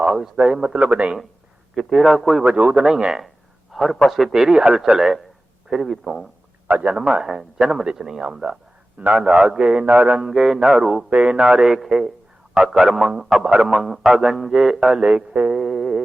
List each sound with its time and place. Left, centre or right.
0.0 s a man's voice: centre
1.7 s a man's voice: centre
2.4 s a man's voice: right
3.7 s a sound: centre
4.0 s a man's voice: centre
6.8 s a man's voice: centre
9.0 s a man's voice: right
9.2 s a man's voice: centre
9.6 s a man's voice: centre
10.1 s a man's voice: centre
11.1 s a man's voice: right
11.4 s a man's voice: centre